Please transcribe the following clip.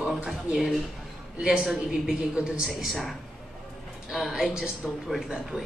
Ang KathNiel, less ang ibibigay ko dun sa isa. I just don't work that way.